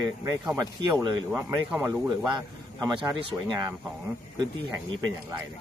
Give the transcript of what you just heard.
ได้เข้ามาเที่ยวเลย หรือว่าไม่ได้เข้ามารู้เลยว่าธรรมชาติที่สวยงามของพื้นที่แห่งนี้เป็นอย่างไร